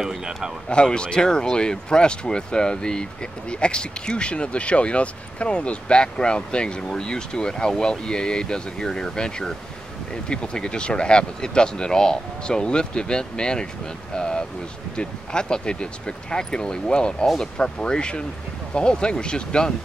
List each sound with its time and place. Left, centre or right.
0.0 s speech: centre
0.7 s speech: centre